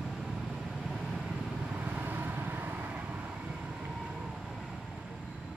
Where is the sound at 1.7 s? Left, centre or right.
Right.